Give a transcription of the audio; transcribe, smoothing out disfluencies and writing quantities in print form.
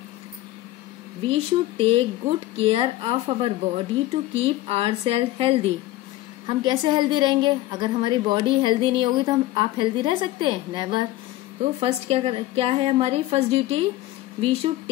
We should take good care of our body to keep ourselves healthy. हम कैसे healthy रहेंगे? अगर हमारी बॉडी हेल्दी नहीं होगी तो हम आप हेल्दी रह सकते हैं? नेवर। तो फर्स्ट क्या है हमारी first duty? We should.